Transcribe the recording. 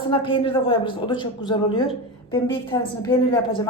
Arasına peynir de koyabiliriz. O da çok güzel oluyor. Ben bir iki tanesini peynirle yapacağım.